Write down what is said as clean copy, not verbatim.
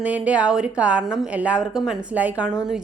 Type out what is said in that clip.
ആ ഒരു കാരണം എല്ലാവർക്കും മനസ്സിലായി കാണുമെന്ന്.